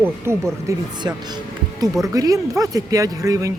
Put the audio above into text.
О, Туборг, дивіться. Туборг Грін 25 гривень.